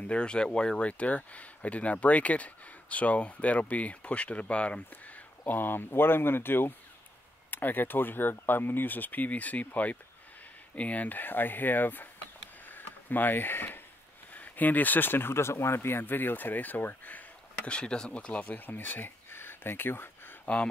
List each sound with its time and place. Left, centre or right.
0.0 s speech: centre
12.6 s a sound: left
14.3 s speech: left
17.6 s speech: centre; by 20.3 s left